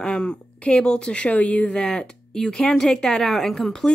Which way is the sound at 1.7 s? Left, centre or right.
Centre.